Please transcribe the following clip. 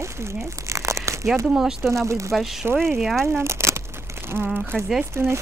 Извиняюсь. Я думала, что она будет большой, реально хозяйственной.